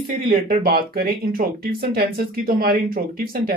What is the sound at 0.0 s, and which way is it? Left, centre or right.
Speech, right.